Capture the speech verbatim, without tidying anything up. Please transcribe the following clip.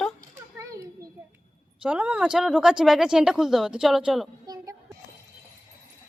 চলো মামা চলো, ঢোকাচ্ছি ব্যাগের চেনটা খুলতে হবে তো, চলো চলো।